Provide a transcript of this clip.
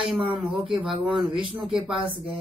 त्राहिमाम होके भगवान विष्णु के पास गए।